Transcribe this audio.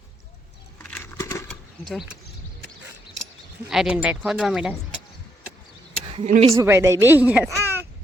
જો, આર્યનભાઈ ખોદવા માંડ્યા છે, વિશુભાઈ દાઈ બે ગયા છે.